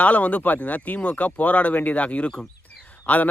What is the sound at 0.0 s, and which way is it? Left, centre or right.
Speech, left.